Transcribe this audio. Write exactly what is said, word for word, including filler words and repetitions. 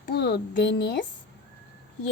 Bu deniz.